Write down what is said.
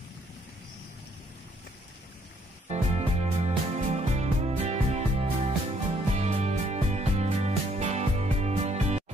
(no speech)